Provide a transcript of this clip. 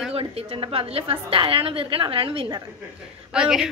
കൊടുത്തിട്ടുണ്ട്. അപ്പൊ അതിൽ ഫസ്റ്റ് ആരാണ് തീർക്കണം അവരാണ് വിന്നർ.